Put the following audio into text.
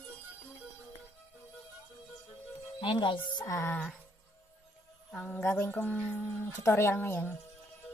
Ayun guys, ang gagawin kong tutorial ngayon.